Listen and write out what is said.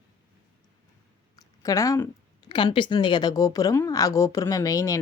ఇక్కడ కనిపిస్తుంది కదా గోపురం, ఆ గోపురమే మెయిన్.